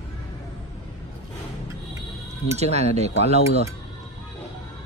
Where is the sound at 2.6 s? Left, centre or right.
Right.